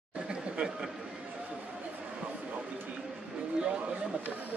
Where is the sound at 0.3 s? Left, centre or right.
Right.